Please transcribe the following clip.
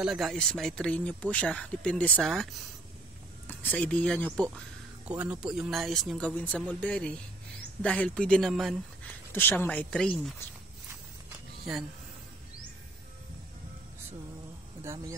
Talaga is mai-train nyo po siya. Depende sa ideya nyo po kung ano po yung nais nyo gawin sa mulberry, dahil pwede naman ito siyang mai-train. Yan. So madami.